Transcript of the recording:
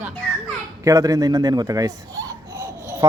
ಕೇಳೋದ್ರಿಂದ ಇನ್ನೊಂದೇನು ಗೊತ್ತಾ ಗೈಸ್?